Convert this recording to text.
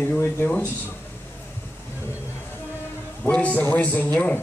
Ebiweddewo kiki? Bweza bweza nnyo.